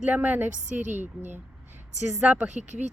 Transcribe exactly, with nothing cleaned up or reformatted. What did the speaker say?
Для мене всі рідні, ці запахи квітів.